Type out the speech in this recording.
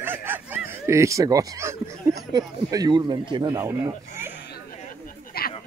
Det er ikke så godt, når julemanden kender navnene.